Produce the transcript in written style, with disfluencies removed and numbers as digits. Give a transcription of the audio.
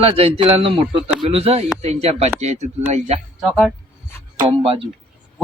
પેલા જયંતિલાલ નો મોટો તબેલો છે, એ ત્રણ ચાર ભાજ્યા તો તું આઈ જા. ચોકડ. કોમ બાજુ.